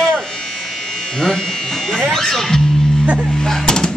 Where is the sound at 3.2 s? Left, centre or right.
Centre.